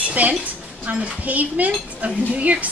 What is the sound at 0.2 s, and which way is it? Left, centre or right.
A woman's voice, right.